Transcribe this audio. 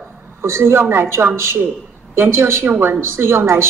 不是用来装饰；研究训文是用来。